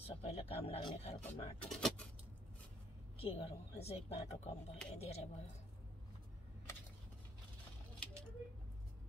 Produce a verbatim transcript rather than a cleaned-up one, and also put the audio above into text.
सबैलाई काम लाग्ने खालको माटो। के गरौँ, अझै माटो कम भयो, धेरै भयो।